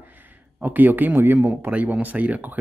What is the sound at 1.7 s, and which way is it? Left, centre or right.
Speech, right.